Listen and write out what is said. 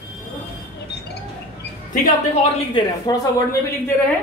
ठीक है, आप देखो और लिख दे रहे हैं, थोड़ा सा वर्ड में भी लिख दे रहे हैं।